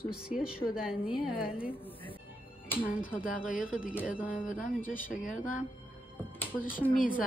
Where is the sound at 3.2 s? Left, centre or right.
Left.